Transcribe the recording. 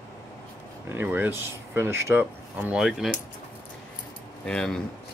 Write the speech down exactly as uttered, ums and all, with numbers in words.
Anyway, it's finished up. I'm liking it. And